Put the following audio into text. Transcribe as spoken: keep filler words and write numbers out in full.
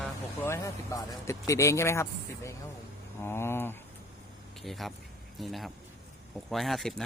หกร้อยห้าสิบบาทครับ ติดติดเองใช่ไหมครับ ติดเองครับผม อ๋อ โอเคครับ นี่นะครับ หกร้อยห้าสิบนะ